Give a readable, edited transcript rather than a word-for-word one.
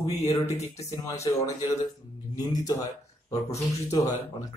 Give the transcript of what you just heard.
খুবই এরোটিক একটি সিনেমা হিসেবে অনেক জায়গাতে নিন্দিত হয়, আবার প্রশংসিত হয় অনেক।